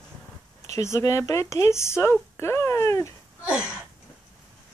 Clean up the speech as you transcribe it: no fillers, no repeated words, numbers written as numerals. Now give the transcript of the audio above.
She's looking at it, but it tastes so good.